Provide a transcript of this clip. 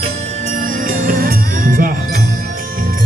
વાહ.